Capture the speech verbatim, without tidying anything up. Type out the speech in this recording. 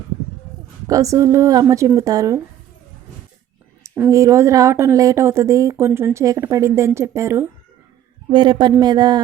కసువులు అమ్మ చిమ్ముతారు. ఈరోజు రావటం లేట్ అవుతుంది, కొంచెం చీకటి పడిద్ది అని చెప్పారు. వేరే పని మీద.